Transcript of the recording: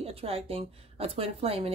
Attracting a twin flame. And